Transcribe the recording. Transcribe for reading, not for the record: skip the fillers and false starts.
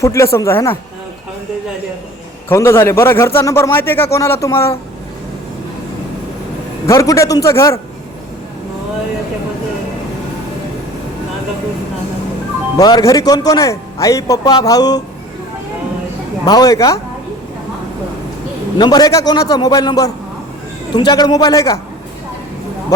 फुटले समजा, है ना? खाऊन ते झाले आता. खौंद झाले. बरं, घरचा नंबर माहिती आहे का कोणाला तुम्हाला? घर कुठे आहे तुमचं घर? याच्यामध्ये नांदापूर, नांदापूर. बर, घरी कोण कोण आहे? आई, पप्पा, भाऊ? भाऊ आहे का? नंबर आहे का कोणाचा मोबाईल नंबर? तुमच्याकडे मोबाईल आहे का?